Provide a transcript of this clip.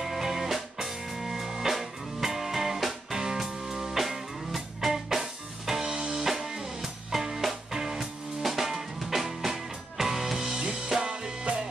You got it bad.